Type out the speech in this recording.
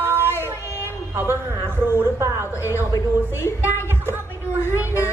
ตัวเอง เขามาหาครูหรือเปล่าตัวเองออกไปดูซิ ได้จะเขาเอาไปดูให้นะ